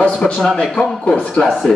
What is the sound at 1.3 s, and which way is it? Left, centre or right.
Speech, centre.